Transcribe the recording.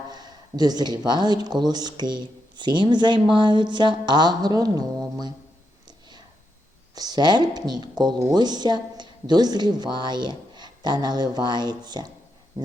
Дозрівають колоски. Цим займаються агрономи. В серпні колосся дозріває та наливається.